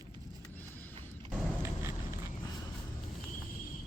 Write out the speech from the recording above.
(no speech)